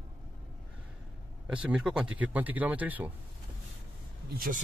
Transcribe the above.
Adesso Mirko quanti chilometri su?